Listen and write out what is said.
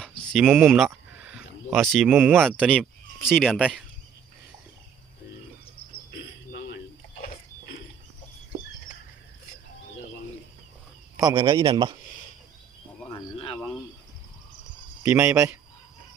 สีมุมๆเนาะ อ๋อ สีมุม งัวตัวนี้ 4 เดือนไป บางอัน เรื่องบาง พร้อมกันกับอีนั่นบ่ บางอันนะ บาง ปีใหม่ไป